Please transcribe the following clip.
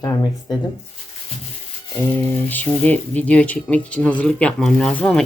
Vermek istedim. Şimdi video çekmek için hazırlık yapmam lazım ama.